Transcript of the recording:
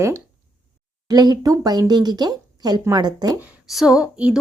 ಕಡಲೆ ಹಿಟ್ಟು ಬೈಂಡಿಂಗಿಗೆ ಹೆಲ್ಪ್ ಮಾಡುತ್ತೆ. ಸೊ ಇದು.